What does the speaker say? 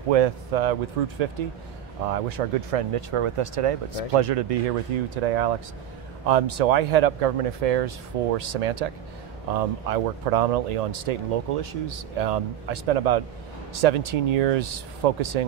With Route 50. I wish our good friend Mitch were with us today, but it's a pleasure to be here with you today, Alex. So I head up government affairs for Symantec. I work predominantly on state and local issues. I spent about 17 years focusing